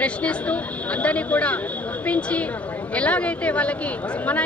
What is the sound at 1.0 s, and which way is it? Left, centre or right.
Speech, centre.